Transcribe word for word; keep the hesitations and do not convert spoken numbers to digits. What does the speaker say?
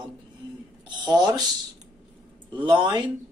Horse, lion.